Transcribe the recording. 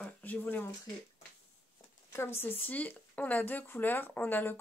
Je vais vous les montrer comme ceci. On a deux couleurs. On a le